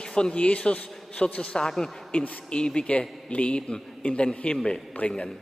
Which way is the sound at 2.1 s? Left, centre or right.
Left.